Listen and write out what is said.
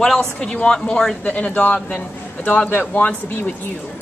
What else could you want more in a dog than a dog that wants to be with you?